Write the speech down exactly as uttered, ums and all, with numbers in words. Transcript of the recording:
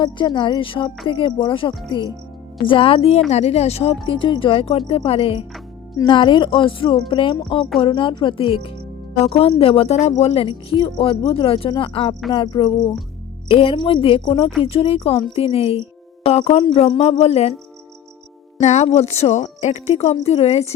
হচ্ছে নারীর সব থেকে বড় শক্তি, যা দিয়ে নারীরা সব কিছুই জয় করতে পারে। নারীর অশ্রু প্রেম ও করুণার প্রতীক। তখন দেবতারা বললেন, কি অদ্ভুত রচনা আপনার প্রভু, এর মধ্যে কোনো কিছুরই কমতি নেই। তখন ব্রহ্মা বললেন, না বৎস, একটি কমতি রয়েছে।